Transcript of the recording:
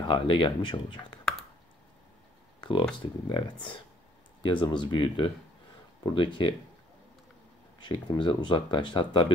Hale gelmiş olacak. Close dediğimde evet. Yazımız büyüdü. Buradaki şeklimizden uzaklaştı. Hatta.